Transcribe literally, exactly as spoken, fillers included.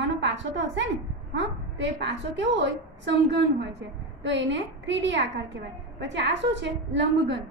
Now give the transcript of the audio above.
પાસો તો હશે ને? હા, તો એ પાસો કેવો હોય? સમઘન હોય છે, તો એને થ્રીડી આકાર કહેવાય. પછી આ શું છે? લંબઘન.